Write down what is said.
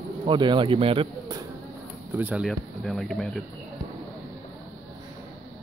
Oh, ada yang lagi merit. Kita bisa lihat ada yang lagi merit.